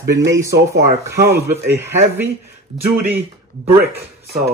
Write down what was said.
Been made so far comes with a heavy duty brick. So